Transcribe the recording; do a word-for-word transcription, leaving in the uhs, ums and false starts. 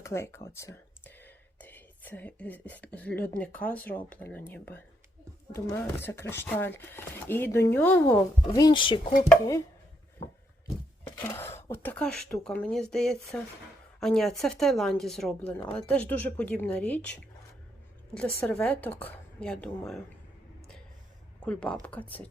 Наклейка оце. Дивіться, з- з льодника зроблено ніби. Думаю, це кришталь. І до нього в іншій копії от така штука, мені здається. А ні, це в Таїланді зроблено, але теж дуже подібна річ. Для серветок, я думаю. Кульбабка це.